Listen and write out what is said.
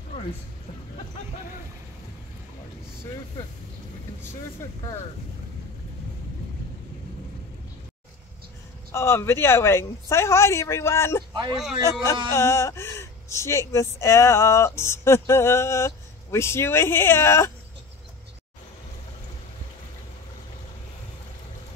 Gross. Surf it. We can surf it, bro. Oh, I'm videoing. Say hi to everyone. Hi everyone. Check this out. Wish you were here.